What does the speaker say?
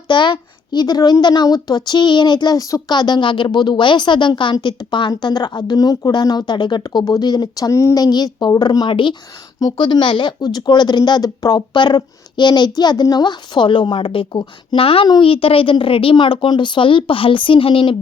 ಮತ್ತು ಇದರಿಂದ ನಾವು ತ್ವಚೆ ಏನೈತಲ್ಲ ಸುಕ್ಕಾದಂಗೆ ಆಗಿರ್ಬೋದು, ವಯಸ್ಸಾದಂಗೆ ಕಾಣ್ತಿತ್ತಪ್ಪ ಅಂತಂದ್ರೆ ಅದನ್ನು ಕೂಡ ನಾವು ತಡೆಗಟ್ಕೋಬೋದು. ಇದನ್ನು ಚಂದಂಗಿ ಪೌಡ್ರ್ ಮಾಡಿ ಮುಖದ ಮೇಲೆ ಉಜ್ಕೊಳ್ಳೋದ್ರಿಂದ ಅದು ಪ್ರಾಪರ್ ಏನೈತಿ ಅದನ್ನು ನಾವು ಫಾಲೋ ಮಾಡಬೇಕು. ನಾನು ಈ ಥರ ಇದನ್ನು ರೆಡಿ ಮಾಡಿಕೊಂಡು ಸ್ವಲ್ಪ ಹಲಸಿನ ಹಣ್ಣಿನ.